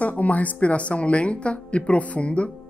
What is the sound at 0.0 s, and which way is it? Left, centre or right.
A woman's voice, left.